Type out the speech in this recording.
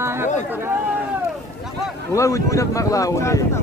Ular o'ynatmaqlar uni.